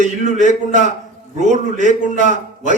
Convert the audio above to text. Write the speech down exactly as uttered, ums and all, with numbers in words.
ఇల్లు లేకుండా, రోడ్లు లేకుండా.